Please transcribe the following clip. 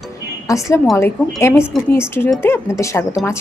আসসালামু আলাইকুম, MS cooking স্টুডিওতে আপনাদের স্বাগতম।